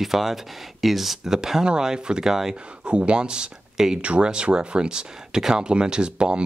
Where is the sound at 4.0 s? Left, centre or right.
Right.